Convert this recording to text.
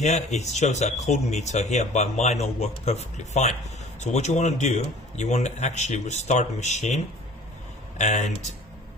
Here it shows a code meter here, but mine all worked perfectly fine. So what you want to do, you want to actually restart the machine and